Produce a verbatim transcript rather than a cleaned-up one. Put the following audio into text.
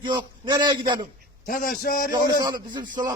Yok. Nereye gidelim? TEDAŞ'ı arıyoruz. Yanlış bizim sola.